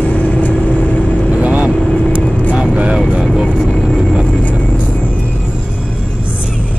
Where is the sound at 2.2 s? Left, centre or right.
Left.